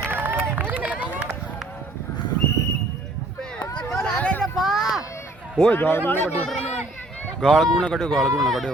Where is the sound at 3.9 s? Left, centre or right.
Centre.